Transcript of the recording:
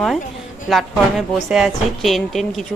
প্ল্যাটফর্মে বসে আছি, ট্রেন টেন কিছু।